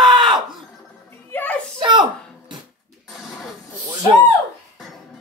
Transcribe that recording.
Yes! No! Zo.